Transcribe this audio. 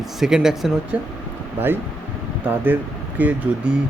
Second action হচ্ছে ভাই, তাদেরকে যদি।